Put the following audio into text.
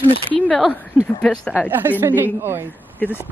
Misschien wel de beste uitvinding ooit. Dit is